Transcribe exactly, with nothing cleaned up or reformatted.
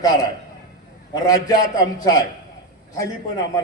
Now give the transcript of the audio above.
आहे, राज्यात आमचा आहे, खाली पण आम्हाला.